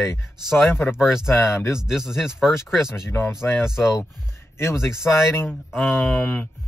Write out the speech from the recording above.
Saw him for the first time. This is his first Christmas, you know what I'm saying? So it was exciting.